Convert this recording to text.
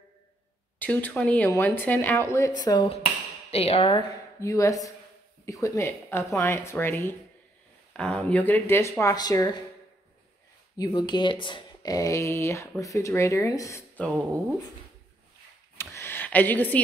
220 and 110 outlet, so they are US equipment appliance ready. You'll get a dishwasher. You will get a refrigerator and stove. As you can see,